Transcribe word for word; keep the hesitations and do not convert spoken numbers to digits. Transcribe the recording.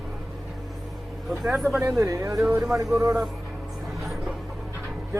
നേരത്തെ പണിയൊന്നുമില്ല, ഇനി ഒരു ഒരു മണിക്കൂറോടെ.